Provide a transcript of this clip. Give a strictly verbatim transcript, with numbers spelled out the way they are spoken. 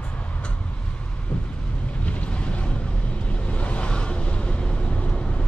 (no speech)